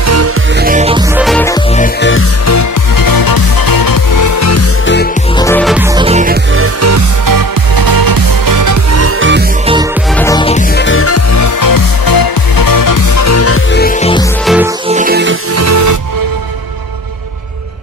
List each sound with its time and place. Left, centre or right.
0.0 s music: right
0.6 s music: centre
1.1 s music: centre
1.8 s music: left
2.4 s music: left
5.4 s music: centre
5.9 s music: centre
6.5 s music: right
10.1 s music: centre
10.8 s music: left
13.7 s music: centre
14.4 s music: centre
14.9 s music: right
15.5 s music: right